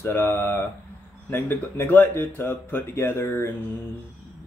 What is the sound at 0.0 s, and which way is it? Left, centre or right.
Speech, left.